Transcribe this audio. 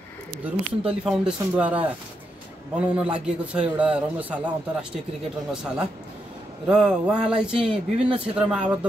धुर्मुसुन्तली फाउन्डेसनद्वारा बनाउन लागि छ एउटा रङ्गशाला, अन्तर्राष्ट्रिय क्रिकेट रङ्गशाला। र उहाँलाई चाहिँ विभिन्न क्षेत्रमा आबद्ध।